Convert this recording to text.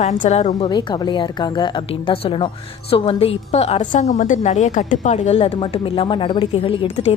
Fans எல்லாம் ரொம்பவே கவலையாக இருக்காங்க அப்படின்னு தான் சொல்லணும். ஸோ வந்து இப்போ அரசாங்கம் வந்து நிறைய கட்டுப்பாடுகள், அது மட்டும் இல்லாமல் நடவடிக்கைகள் எடுத்துகிட்டே